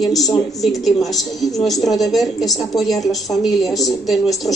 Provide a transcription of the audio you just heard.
Son víctimas. Nuestro deber es apoyar las familias de nuestros.